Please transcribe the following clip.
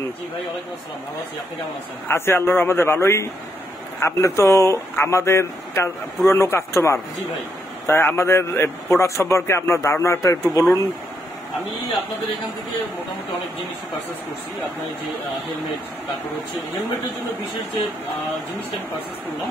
জি ভাই, ওয়ালাইকুম আসসালাম। ভালো আছি, আপনি কেমন আছেন? আছি আল্লাহর রহমতে ভালোই। আপনি তো আমাদের পুরনো কাস্টমার। জি ভাই। তাই আমাদের প্রোডাক্ট সম্পর্কে আপনার ধারণাটা একটু বলুন। আমি আপনাদের এখান থেকে মোটামুটি অনেক জিনিসই পারচেস করছি। আপনার যে হেলমেট, তারপর হচ্ছে হেলমেটের জন্য বিশেষ যে জিনিসটা আমি পারচেস করলাম।